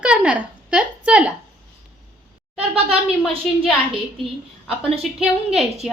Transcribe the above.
करणार आहोत. तर चला, तर बघा, मी मशीन जी आहे ती आपण अशी ठेवून घ्यायची.